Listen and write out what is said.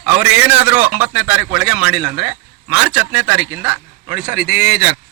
ಅವ್ರು ಏನಾದರೂ 9ನೇ ತಾರೀಕು ಒಳಗೆ ಮಾಡಿಲ್ಲ ಅಂದ್ರೆ ಮಾರ್ಚ್ 10ನೇ ತಾರೀಕಿಂದ ನೋಡಿ ಸರ್, ಇದೇ ಜಾಗ.